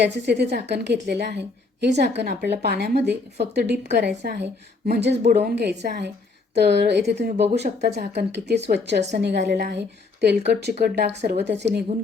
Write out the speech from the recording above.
त्याचेच येथे झाकण घेतलेलं आहे. हे झाकण आपल्याला पाण्यामध्ये फक्त डीप करायचं आहे, म्हणजेच बुडवून घ्यायचं आहे. तर येथे तुम्ही बघू शकता झाकण किती स्वच्छ असं निघालेलं आहे. तेलकट चिकट डाग सर्व त्याचे निघून.